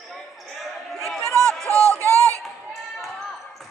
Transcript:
Keep it up, Tollgate!